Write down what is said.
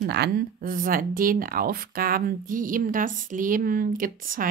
An den Aufgaben, die ihm das Leben gezeigt.